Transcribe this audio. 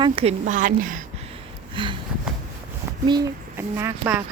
างขึ้นบ้าน มีอันนาคบา